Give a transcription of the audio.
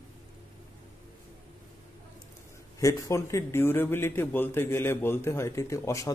হেডফোনটির durability বলতে গেলে বলতে হয় এটি একটি অসাধারণ।